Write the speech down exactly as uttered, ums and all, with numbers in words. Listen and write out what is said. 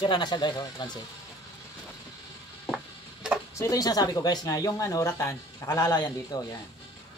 Sira na siya guys, oh, you can see. So ito yung sinasabi ko guys nga, yung ano, rattan, nakalala yan dito, yan.